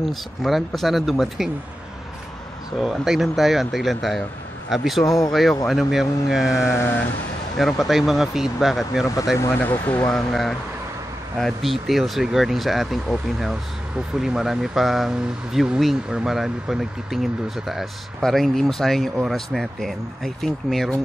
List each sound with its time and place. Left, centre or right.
0.0 s speech: centre
2.8 s speech: centre
5.0 s speech: left
5.3 s speech: centre
6.6 s speech: left
7.5 s speech: centre
9.4 s speech: left
10.1 s speech: centre